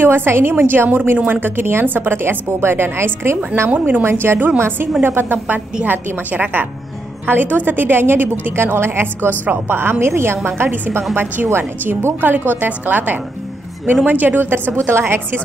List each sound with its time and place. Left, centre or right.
0.0 s a woman's voice: right
3.7 s a woman's voice: right
4.0 s a woman's voice: right